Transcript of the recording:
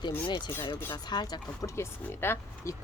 때문에 제가 여기다 살짝 더 뿌리겠습니다.